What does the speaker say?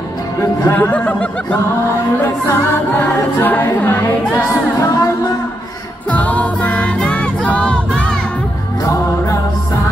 คอยรักษาแผลใจให้เธอสุดท้ายมา โทรมานะโทรมา รอรับสาย